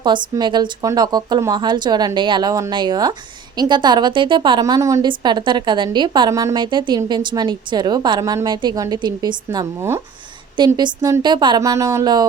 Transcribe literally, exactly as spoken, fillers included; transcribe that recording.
పసుపు మిగల్చకుండా ఒక్కొక్కరు మొహాలు చూడండి ఎలా ఉన్నాయో. ఇంకా తర్వాత అయితే పరమాన్నం వండేసి పెడతారు కదండి, పరమాన్నం అయితే తినిపించమని ఇచ్చారు. పరమాన్నం అయితే ఇగోండి తినిపిస్తున్నాము. తినిపిస్తుంటే పరమాన్నంలో.